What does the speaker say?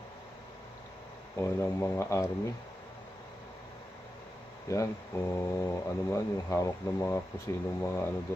O ng mga army. Yan, o ano man yung hawak ng mga kung sinong mga ano doon.